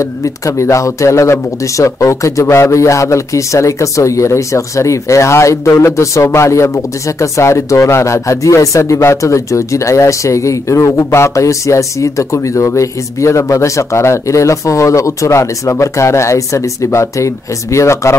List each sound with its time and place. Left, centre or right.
0.0 s speech: left